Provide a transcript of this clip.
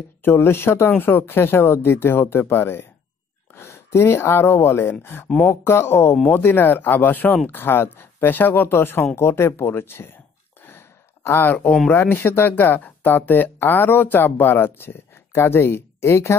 40% খেসারত দিতে হতে পারে। তিনি আরও বলেন, মক্কা ও মদিনার আবাসন খাত পেশাগত সংকটে পড়েছে, আর ওমরা নিষেধাজ্ঞা তাতে আরও চাপ বাড়াচ্ছে। কাজেই এই খাত।